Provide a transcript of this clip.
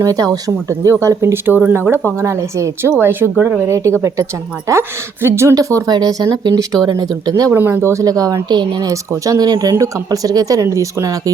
అయితే అవసరం ఉంటుంది. ఒకవేళ పిండి స్టోర్ ఉన్నా కూడా పొంగనాలు వేసేయచ్చు. వైషుకి కూడా వెరైటీగా పెట్టచ్చు అనమాట. ఫ్రిడ్జ్ ఉంటే 4-5 డేస్ అయినా పిండి స్టోర్ అనేది ఉంటుంది. అప్పుడు మనం దోశలు కావాలంటే ఎన్నైనా వేసుకోవచ్చు. అందుకే నేను రెండు కంపల్సరీగా అయితే రెండు తీసుకున్నాను. నాకు.